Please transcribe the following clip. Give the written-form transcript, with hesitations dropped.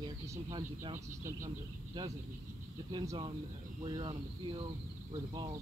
There, because sometimes it bounces, sometimes it doesn't. It depends on where you're out on the field, where the ball's.